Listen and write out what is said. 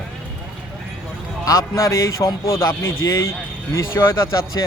আপনার এই সম্পদ আপনি যেই নিশ্চয়তা চাচ্ছেন।